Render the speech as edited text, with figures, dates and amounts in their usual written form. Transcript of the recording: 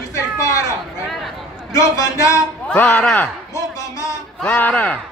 You say fara, right? Ndobva nda Fara. Mobva ma Fara.